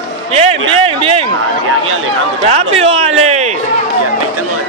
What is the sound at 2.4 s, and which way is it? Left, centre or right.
Speech, right.